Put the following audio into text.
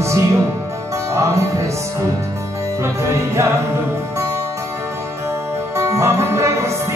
Târziu am crescut flăcăianul, m-am îndrăgostit.